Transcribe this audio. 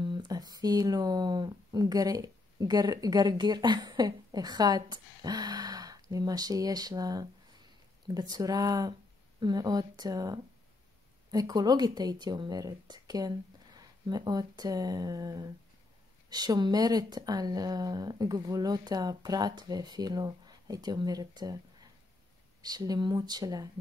אפילו גרגיר אחד ממה שיש לה, בצורה מאוד אקולוגית הייתי אומרת, כן? מאוד שומרת על גבולות הפרט ואפילו הייתי אומרת שלמות שלה.